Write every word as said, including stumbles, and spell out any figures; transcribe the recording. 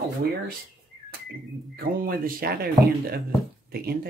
We're going with the shadow end of the, the end.